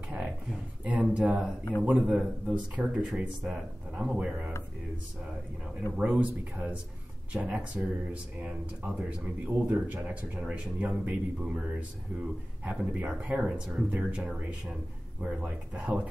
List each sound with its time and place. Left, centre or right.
0.8 s speech: centre
5.9 s speech: centre